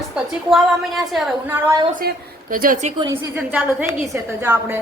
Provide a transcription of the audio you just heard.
તો ચીકુ આવવા માંડ્યા છે, હવે ઉનાળો આવ્યો છે, તો જો ચીકુની સિઝન ચાલુ થઈ ગઈ છે. તો જો આપણે.